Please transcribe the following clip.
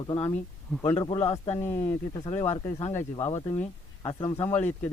होतो ना आम्ही पंढरपूरला असताना तिथं सगळे वारकरी सांगायचे, बाबा तुम्ही आश्रम सांभाळले इतके.